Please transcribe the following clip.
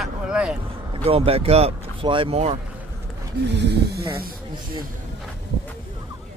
They're going back up. Fly more. Come here. Let me see.